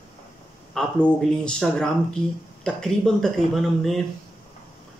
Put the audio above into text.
आप लोगों के लिए इंस्टाग्राम की तकरीबन हमने।